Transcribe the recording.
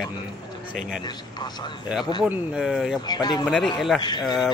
Saingan. Apapun yang paling menarik ialah